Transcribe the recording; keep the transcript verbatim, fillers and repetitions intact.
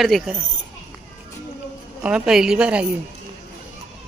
देखा और मैं पहली बार आई हूँ।